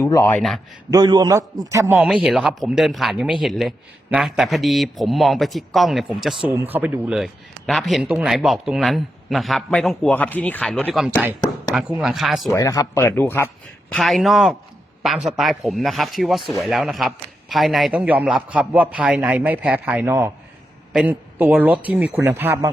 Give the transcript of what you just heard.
้วรอยนะ โดยรวมแล้วแทบมองไม่เห็นหรอกครับ ผมเดินผ่านยังไม่เห็นเลยนะ แต่พอดีผมมองไปที่กล้องเนี่ยผมจะซูมเข้าไปดูเลยนะครับ เห็นตรงไหนบอกตรงนั้นนะครับ ไม่ต้องกลัวครับที่นี่ขายรถด้วยความใจหลังคุ้งหลังคาสวยนะครับ เปิดดูครับ ภายนอกตามสไตล์ผมนะครับที่ว่าสวยแล้วนะครับ ภายในต้องยอมรับครับว่าภายในไม่แพ้ภายนอก เป็นตัวรถที่มีคุณภาพ